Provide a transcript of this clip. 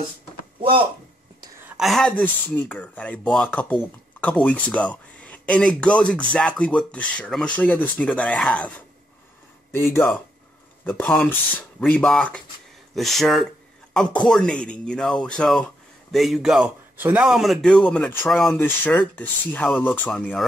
Well, I had this sneaker that I bought a couple weeks ago, and it goes exactly with the shirt. I'm going to show you guys the sneaker that I have. There you go. The pumps, Reebok, the shirt. I'm coordinating, you know, so there you go. So now what I'm going to do, I'm going to try on this shirt to see how it looks on me, all right?